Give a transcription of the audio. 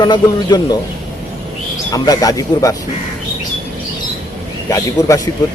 ঘটনাগুলোর জন্য আমরা গাজীপুরবাসীর প্রতি।